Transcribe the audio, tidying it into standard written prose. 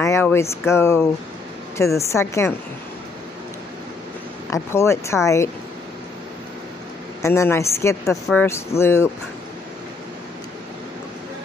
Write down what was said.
I always go to the second, I pull it tight, and then I skip the first loop.